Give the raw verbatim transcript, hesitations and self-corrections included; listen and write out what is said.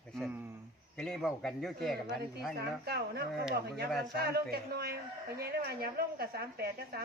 อืม ก็เลยเว้ากันอยู่แก้กัน วันที่สามเก้าเนาะเขาบอกให้ยับหลังคาลงจักหน่อยพ่อใหญ่เลยว่ายับลงกับสามแปดกับสาม